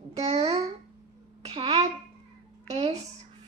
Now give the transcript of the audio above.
The cat is.